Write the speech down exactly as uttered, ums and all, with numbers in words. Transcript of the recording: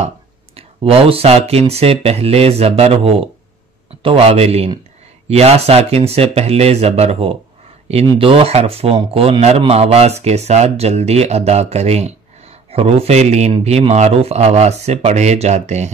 वाव साकिन से पहले ज़बर हो तो वावेलीन, या साकिन से पहले ज़बर हो, इन दो हरफों को नर्म आवाज़ के साथ जल्दी अदा करें। हरूफ लीन भी मारूफ आवाज़ से पढ़े जाते हैं।